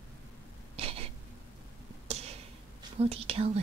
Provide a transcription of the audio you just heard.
40 Kelvin.